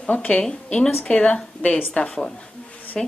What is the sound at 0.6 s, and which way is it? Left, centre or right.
Speech, centre.